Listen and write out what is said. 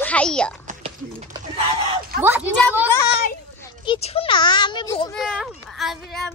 ভাইয়া। What's up guys? কিছু না, আমি।